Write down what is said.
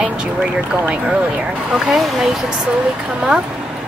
You where you're going earlier. Okay, now you can slowly come up.